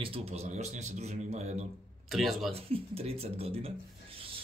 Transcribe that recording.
Niste upoznali, još s njim se družim, ima jedno 30 godina. 30 godina.